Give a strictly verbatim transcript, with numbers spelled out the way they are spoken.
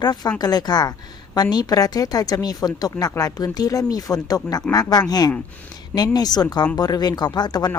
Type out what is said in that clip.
รับฟังกันเลยค่ะ วันนี้ประเทศไทยจะมีฝนตกหนักหลายพื้นที่และมีฝนตกหนักมากบางแห่ง เน้นในส่วนของบริเวณของภาคตะวัน